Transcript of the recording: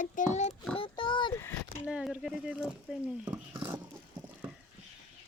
Tulut-luton. Na, karkari di luto ni.